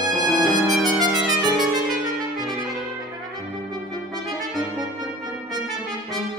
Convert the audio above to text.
(no speech)